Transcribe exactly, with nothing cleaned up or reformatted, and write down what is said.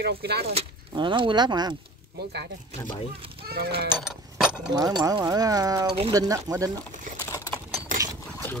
Rong quy lát thôi. Ờ, nó quy lát mà. Mỗi cái thôi. Hai bảy. Rong Mở mở mở bốn đinh đó, mở đinh đó.